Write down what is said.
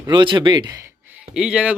রয়েছে বেড। এই জায়গাগুলো।